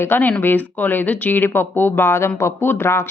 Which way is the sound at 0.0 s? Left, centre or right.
Left.